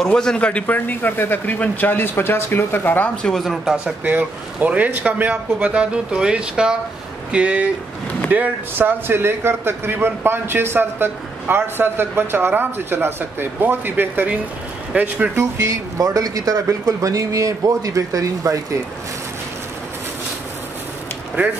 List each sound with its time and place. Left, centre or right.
0.0 s a man's voice: centre; by 3.1 s left
3.2 s speech: centre
4.0 s a man's voice: right
15.3 s speech: right